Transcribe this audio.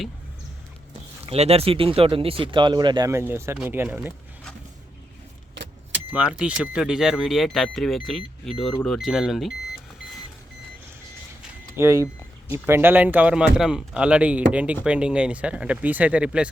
Leather seating తోటి ఉంది. Seat కవర్లు కూడా డ్యామేజ్ లేవు సార్, నీట్గానే ఉంది. Maruti Swift Dzire VDI type 3 vehicle. ఈ డోర్ కూడా ఒరిజినల్ ఉంది. ఈ fender line cover మాత్రం already denting painting అయింది సార్. అంటే పీస్ అయితే రిప్లేస్.